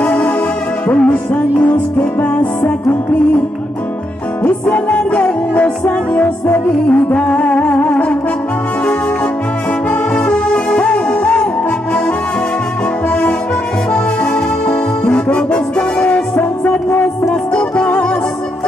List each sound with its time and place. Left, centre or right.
0.0 s music: left
4.5 s music: left
9.8 s music: left
13.9 s music: left
16.3 s music: left
17.3 s music: left